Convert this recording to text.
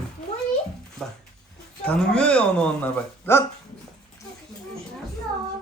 Bak. Tanımıyor ya onu onlar bak. Lan.